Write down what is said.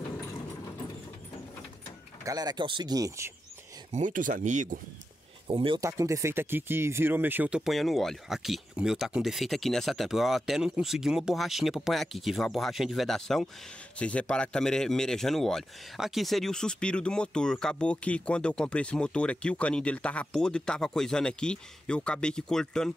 Galera, aqui é o seguinte, muitos amigos, o meu tá com defeito aqui que virou mexer, eu tô ponhando óleo. Aqui, o meu tá com defeito aqui nessa tampa. Eu até não consegui uma borrachinha pra apanhar aqui, que veio uma borrachinha de vedação. Vocês repararam que tá merejando o óleo. Aqui seria o suspiro do motor. Acabou que quando eu comprei esse motor aqui, o caninho dele tava podre, tava coisando aqui. Eu acabei que cortando.